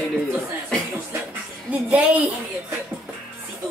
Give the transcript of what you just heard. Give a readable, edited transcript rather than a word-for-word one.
Today.